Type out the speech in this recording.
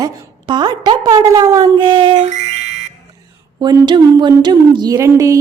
பாட்டை பாடலாம் வாங்க. ஒன்றும் ஒன்றும் இரண்டு.